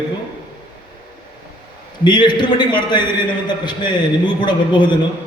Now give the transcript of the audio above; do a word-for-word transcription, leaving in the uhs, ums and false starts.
ನೀವೆಷ್ಟರ ಮಟ್ಟಿಗೆ ಮಾಡ್ತಾ ಇದ್ದೀರಿ ಅನ್ನುವಂಥ ಪ್ರಶ್ನೆ ನಿಮಗೂ ಕೂಡ ಬರಬಹುದೇನೋ.